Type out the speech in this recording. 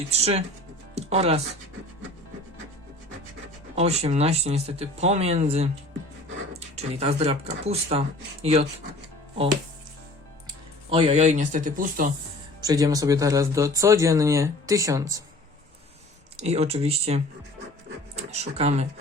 3 oraz 18 niestety pomiędzy, czyli ta zdrapka pusta, J, O. Ojojoj, niestety pusto. Przejdziemy sobie teraz do codziennie 1000. I oczywiście szukamy.